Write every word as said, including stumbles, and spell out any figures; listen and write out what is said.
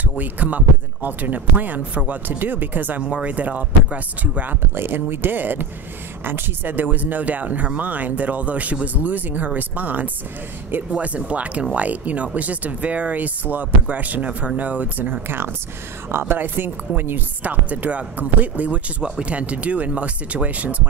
Till we come up with an alternate plan for what to do, because I'm worried that I'll progress too rapidly. And we did. And she said there was no doubt in her mind that although she was losing her response, it wasn't black and white. You know, it was just a very slow progression of her nodes and her counts. Uh, but I think when you stop the drug completely, which is what we tend to do in most situations when